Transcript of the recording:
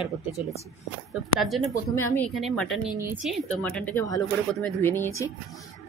করতে চলেছি। তো তার জন্য প্রথমে আমি এখানে মাটন নিয়ে নিয়েছি। তো মাটনটাকে ভালো করে প্রথমে ধুয়ে নিয়েছি।